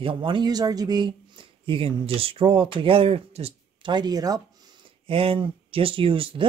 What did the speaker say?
You don't want to use RGB. You can just scroll together, just tidy it up, and just use